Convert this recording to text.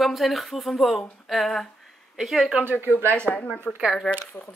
Wel meteen een gevoel van wow. Weet je, ik kan natuurlijk heel blij zijn, maar het wordt keihard werken volgend